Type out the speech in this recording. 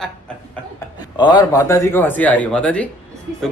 और माता जी को हंसी आ रही है। माता जी।